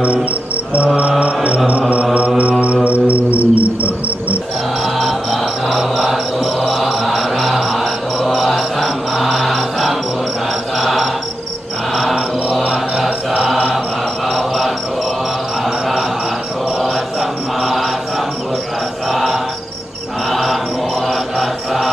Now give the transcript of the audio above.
Balaṃ. Bhagavato arahato sammāsambuddhassa. Namo tassa bhagavato arahato sammāsambuddhassa. Namo tassa